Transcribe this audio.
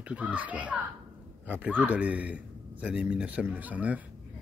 Toute une histoire. Rappelez-vous, dans les années 1900-1909,